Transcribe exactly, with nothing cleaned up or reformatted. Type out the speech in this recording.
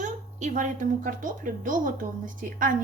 І варитиму картоплю до готовності, ані.